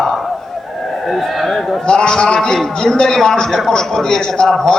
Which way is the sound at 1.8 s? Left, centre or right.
Centre.